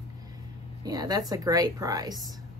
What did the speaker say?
Yeah, that's a great price.